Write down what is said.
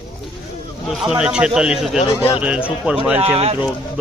246 રૂપિયાનો ભાવ છે. સુપર માલ છે મિત્રો.